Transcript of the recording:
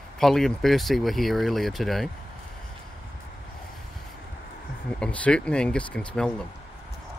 Polly and Percy were here earlier today. I'm certain Angus can smell them.